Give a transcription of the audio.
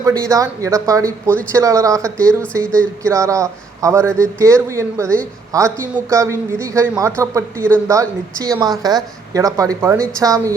தான் எடப்பாடி பொதுச் செயலாளராக தேர்வு செய்திருக்கிறாரா? அவரது தேர்வு என்பது அதிமுகவின் விதிகள் மாற்றப்பட்டிருந்தால் நிச்சயமாக எடப்பாடி பழனிசாமி.